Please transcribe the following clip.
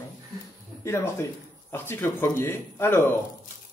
Il a marqué article 1er. Alors,